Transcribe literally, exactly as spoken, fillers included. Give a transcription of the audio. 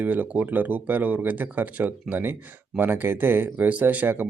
వేల కోట్ల రూపాయల వరకు అయితే ఖర్చు అవుతుందని మనకైతే వ్యవసాయ శాఖ.